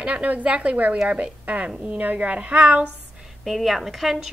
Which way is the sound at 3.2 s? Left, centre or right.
Centre.